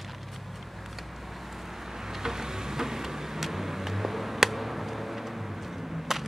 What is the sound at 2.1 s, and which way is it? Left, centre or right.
Vehicle, centre.